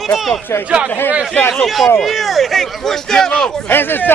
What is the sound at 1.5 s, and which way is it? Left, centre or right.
Speech, centre.